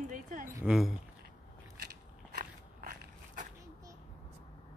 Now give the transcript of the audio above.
रहेछ अनि।